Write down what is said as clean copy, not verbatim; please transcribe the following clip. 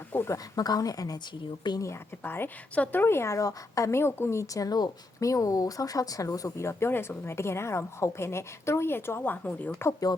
ကိုယ့်အတွက်မကောင်းတဲ့ energy တွေကိုပေးနေတာဖြစ်ပါတယ်ဆိုတော့သူတို့တွေကတော့အမင်းကိုကူညီချင်လို့မင်းကိုစောင့်ရှောက်ချင်လို့ဆိုပြီးတော့ပြောတယ်ဆိုပေမဲ့တကယ်တမ်းကတော့မဟုတ်ဘဲနဲ့သူတို့ရဲ့ကြွားဝါမှုတွေကိုထုတ်ပြော။